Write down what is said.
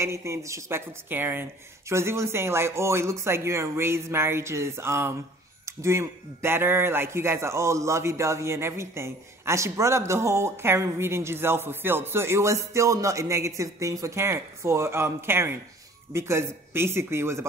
Anything disrespectful to Karen. She was even saying like, oh, it looks like you and Ray's marriage is doing better. Like you guys are all lovey-dovey and everything. And she brought up the whole Karen reading Gizelle for filth. So it was still not a negative thing for Karen, because basically it was about